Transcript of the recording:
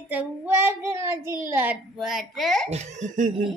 तो गाजिलत बाटे।